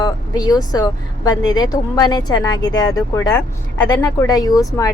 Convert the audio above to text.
Views ಬಂದಿದೆ. ತುಂಬಾ ಚೆನ್ನಾಗಿದೆ ಅದು ಕೂಡ. ಅದನ್ನು ಕೂಡ ಯೂಸ್ ಮಾಡಿ.